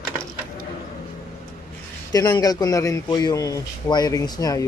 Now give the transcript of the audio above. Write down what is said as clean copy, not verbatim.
Tinanggal ko na rin po yung wirings niya.